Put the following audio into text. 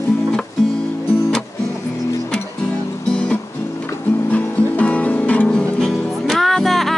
It's not that.